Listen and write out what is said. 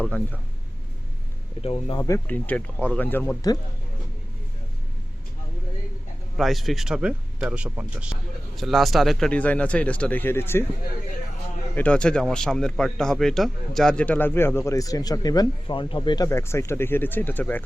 Organza, এটা ওড়না হবে প্রিন্টেড অর্গানজার মধ্যে। প্রাইস ফিক্সড হবে 1350। আচ্ছা, লাস্ট আরেকটা ডিজাইন আছে, এই ড্রেসটা দেখিয়ে দিচ্ছি। এটা হচ্ছে জামার সামনের পার্টটা হবে এটা। যার যেটা লাগবে এভাবে করে স্ক্রিনশট নেবেন। ফ্রন্ট হবে এটা, ব্যাক সাইডটা দেখিয়ে দিচ্ছি। এটা হচ্ছে ব্যাক।